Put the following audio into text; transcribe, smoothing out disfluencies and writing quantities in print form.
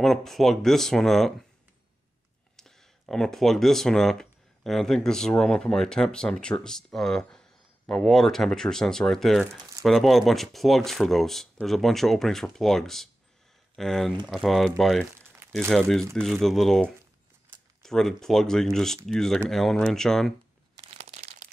I'm going to plug this one up. I'm going to plug this one up, and I think this is where I'm going to put my temp temperature, my water temperature sensor right there. But I bought a bunch of plugs for those. There's a bunch of openings for plugs, and I thought I'd buy these. Have these. These are the little threaded plugs that you can just use like an Allen wrench on.